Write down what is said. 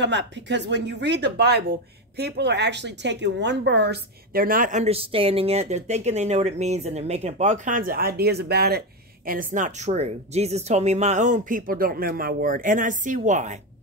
About, because when you read the Bible, people are actually taking one verse, they're not understanding it, they're thinking they know what it means, and they're making up all kinds of ideas about it, and it's not true. Jesus told me my own people don't know my word, and I see why.